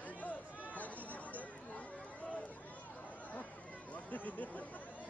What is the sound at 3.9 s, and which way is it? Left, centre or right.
Speech, left.